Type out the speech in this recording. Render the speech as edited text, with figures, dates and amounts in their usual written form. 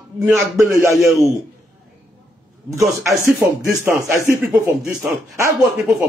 ne a gbele ya ye o. Because I see from distance. I see people from distance. I watch people from